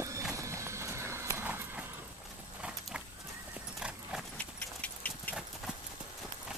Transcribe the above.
(no speech)